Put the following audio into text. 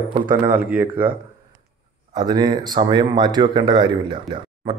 അപ്പോൾ തന്നെ നൽകിയേക്കുക. അതിന് സമയം മാറ്റിവെക്കേണ്ട കാര്യമില്ല.